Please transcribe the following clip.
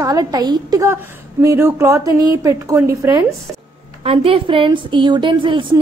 చాలా టైట్గా మీరు క్లాత్ని పెట్టుకోండి ఫ్రెండ్స్. అంతే ఫ్రెండ్స్, ఈ యూటెన్సిల్స్ని.